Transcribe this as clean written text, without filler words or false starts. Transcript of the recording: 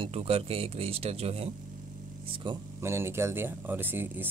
2 करके एक रजिस्टर जो है इसको मैंने निकाल दिया और इस।